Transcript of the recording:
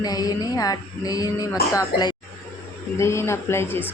నెయ్యిని మొత్తం నెయ్యిని అప్లై చేసి.